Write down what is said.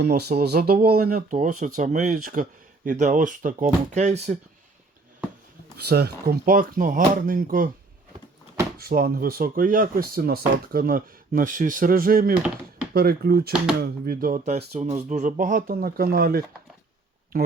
Приносило задоволення, то ось оця миєчка йде ось в такому кейсі. Все компактно, гарненько. Шланг високої якості, насадка на 6 режимів переключення. Відеотестів у нас дуже багато на каналі.